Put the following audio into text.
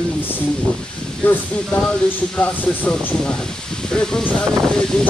Singur, de spitale și case sociale, precum și ale credinței.